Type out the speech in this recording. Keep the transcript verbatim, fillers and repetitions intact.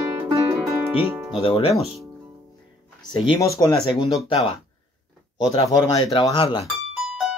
Y nos devolvemos. Seguimos con la segunda octava. Otra forma de trabajarla.